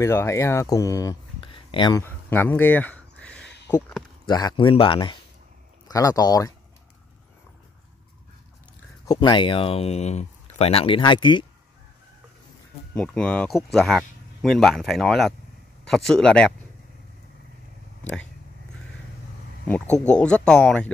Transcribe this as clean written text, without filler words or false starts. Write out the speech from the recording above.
Bây giờ hãy cùng em ngắm cái khúc giả hạc nguyên bản này, khá là to đấy. Khúc này phải nặng đến 2 kg. Một khúc giả hạc nguyên bản phải nói là thật sự là đẹp. Đây. Một khúc gỗ rất to này.